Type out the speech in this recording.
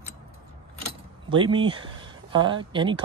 Leave me any